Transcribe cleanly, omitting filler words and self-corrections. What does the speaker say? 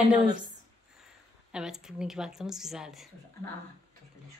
Alırız. Evet, bugünkü baklavamız güzeldi. Dur ana, dur bir de.